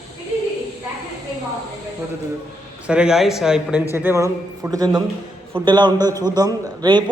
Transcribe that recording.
సరే గాయస్, ఇప్పుడు నుంచి అయితే మనం ఫుడ్ తిందాం. ఫుడ్ ఎలా ఉంటుందో చూద్దాం రేపు.